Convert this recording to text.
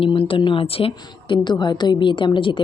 নিমন্ত্রণ আছে, কিন্তু হয়তো এই বিয়েতে আমরা যেতে।